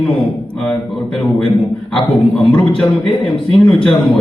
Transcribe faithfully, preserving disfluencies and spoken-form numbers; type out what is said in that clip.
અ, પેલું એનું આખું મૃગ ચર્મ કે એમ સિંહનું ચર્મ હોય.